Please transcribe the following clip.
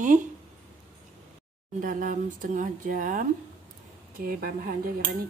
Dalam setengah jam. Okey, bahan-bahan dia kira ni.